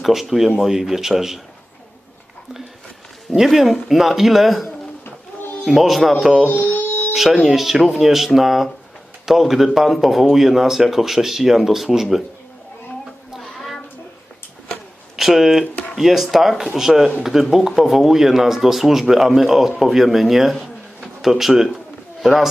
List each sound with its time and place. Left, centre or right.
0.0 s speech: centre
3.4 s speech: centre
5.7 s speech: centre
6.5 s speech: left
6.8 s a sound: left
7.1 s speech: centre
13.4 s a sound: centre
15.1 s speech: centre
20.6 s a sound: centre
22.2 s speech: centre